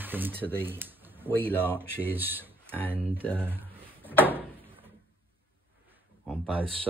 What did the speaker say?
Into the wheel arches and on both sides.